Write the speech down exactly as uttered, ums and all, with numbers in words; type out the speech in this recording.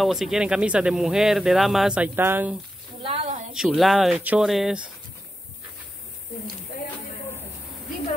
O si quieren camisas de mujer, de damas, ahí están. Chulada de chores.